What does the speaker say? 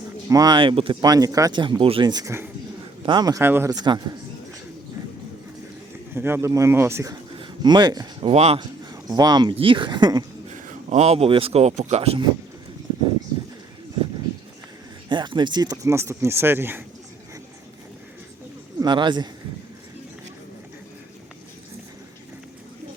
Має бути пані Катя Бужинська та Михайло Грицкан. Я думаю, ми вам їх обов'язково покажемо. Як не в цій, так в наступній серії. Наразі.